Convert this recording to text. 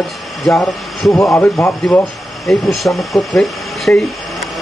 যার শুভ আবির্ভাব দিবস এই পুষ্যা নক্ষত্রে, সেই।